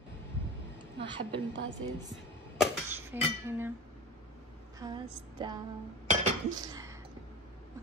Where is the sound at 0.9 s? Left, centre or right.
Right.